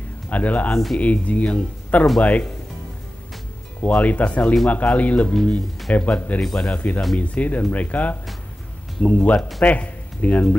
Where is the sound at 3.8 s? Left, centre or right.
Left.